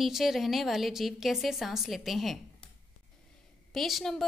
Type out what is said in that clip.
नीचे रहने वाले जीव कैसे सांस लेते हैं? Page number